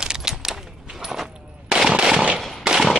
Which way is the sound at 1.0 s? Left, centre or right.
Centre.